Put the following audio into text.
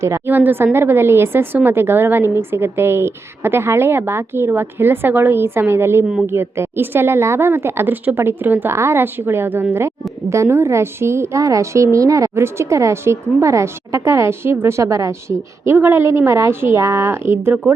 ಈ ಒಂದು ಸಂದರ್ಭದಲ್ಲಿ ಯಶಸ್ಸು ಮತ್ತೆ ಗೌರವ ನಿಮಗೆ ಸಿಗುತ್ತೆ. ಮತ್ತೆ ಹಳೆಯ ಬಾಕಿ ಇರುವ ಕೆಲಸಗಳು ಈ ಸಮಯದಲ್ಲಿ ಮುಗಿಯುತ್ತೆ. ಇಷ್ಟೆಲ್ಲ ಲಾಭ ಮತ್ತೆ ಅದೃಷ್ಟ ಪಡೀತಿರುವಂತಹ ಆ ರಾಶಿಗಳು ಯಾವುದು ಅಂದ್ರೆ ಧನು ರಾಶಿ, ರಾಶಿ, ಮೀನ, ವೃಶ್ಚಿಕ ರಾಶಿ, ಕುಂಭ ರಾಶಿ, ಕಟಕ ರಾಶಿ, ವೃಷಭ ರಾಶಿ. ಇವುಗಳಲ್ಲಿ ನಿಮ್ಮ ರಾಶಿ ಇದ್ರೂ ಕೂಡ.